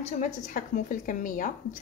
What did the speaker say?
نتوما تتحكموا في الكمية.